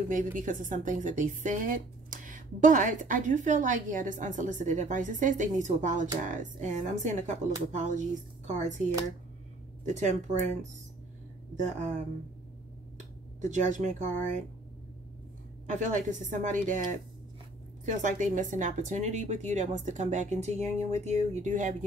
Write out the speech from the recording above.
Maybe because of some things that they said. But I do feel like, yeah, this unsolicited advice, it says they need to apologize. And I'm seeing a couple of apologies cards here. The Temperance, the Judgment card. I feel like this is somebody that feels like they missed an opportunity with you, that wants to come back into union with you. You do have